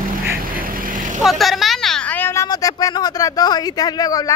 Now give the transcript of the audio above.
Con tu hermana, ahí hablamos después nosotras dos y te luego hablamos.